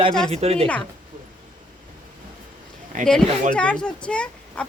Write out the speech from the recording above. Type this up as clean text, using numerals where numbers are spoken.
লাইভের ভিতরে দেখেন। ডেলিভারি চার্জ হচ্ছে।